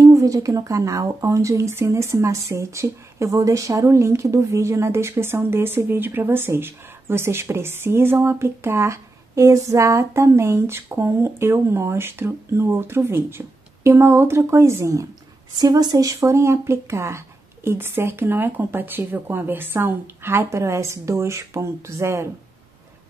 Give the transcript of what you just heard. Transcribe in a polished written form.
Tem um vídeo aqui no canal onde eu ensino esse macete. Eu vou deixar o link do vídeo na descrição desse vídeo para vocês. Vocês precisam aplicar exatamente como eu mostro no outro vídeo. E uma outra coisinha, se vocês forem aplicar e disser que não é compatível com a versão HyperOS 2.0,